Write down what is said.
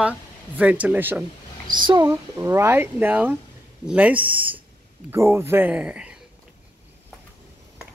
Ventilation. So right now, let's go there.